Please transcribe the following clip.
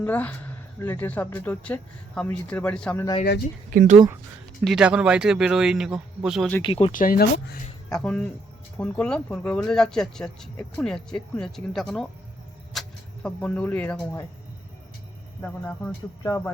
বন্ধুরা, latest update হচ্ছে আমি জিতের বাড়ির সামনে দাঁড়িয়ে আছি, কিন্তু জিৎ এখনও বাড়ি থেকে বেরোয়নি গো। বসে বসে কী করছে জানি না গো। এখন ফোন করলাম, ফোন করে বললে যাচ্ছি যাচ্ছি যাচ্ছি, এক্ষুনি যাচ্ছি এক্ষুনি যাচ্ছি, কিন্তু এখনও সব বন্ধুগুলো এরকম হয়। দেখো না, এখনও চুপচাপ।